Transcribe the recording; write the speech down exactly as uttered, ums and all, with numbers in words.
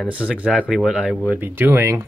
And this is exactly what I would be doing.